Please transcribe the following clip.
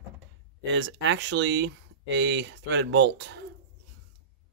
is actually a threaded bolt.